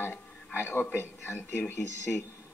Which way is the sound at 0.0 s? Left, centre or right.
Left.